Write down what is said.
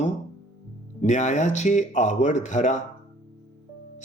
न्यायाची आवड धरा.